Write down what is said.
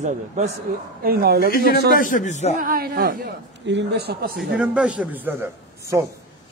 Sizdədir. Bəs eyni ailədir yoxsa 25 də bizdə. Ayrı. 25 torpaq sizdədir? 25 də bizdədir. Son.